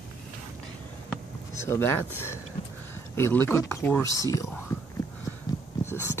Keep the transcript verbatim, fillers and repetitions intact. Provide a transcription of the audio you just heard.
So that's a liquid pour seal. It's a